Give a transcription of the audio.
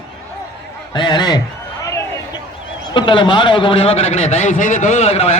அண்ணே அண்ணே மாடு வைக்க முடியாம கிடக்கணே, தயவு செய்து தொழில் இருக்கிற.